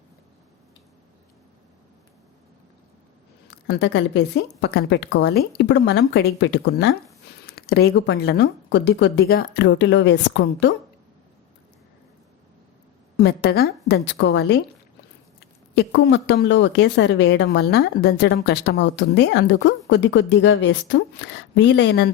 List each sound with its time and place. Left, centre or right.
3.7 s speech: left
13.1 s speech: left
15.7 s speech: left